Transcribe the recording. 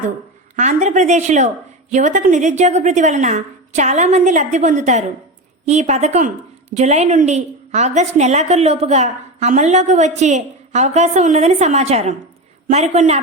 ఆంధ్రప్రదేశ్లో యువతకు నిరుద్యోగ భృతి వలన చాలామంది లబ్ధి పొందుతారు. ఈ పథకం జూలై నుండి ఆగస్టు నెలాఖరులోపుగా అమల్లోకి వచ్చే అవకాశం ఉన్నదని సమాచారం. మరికొన్ని.